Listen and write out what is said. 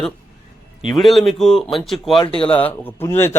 ఈ వీడియోలో మీకు మంచి క్వాలిటీ గల ఒక పుంజునైతే.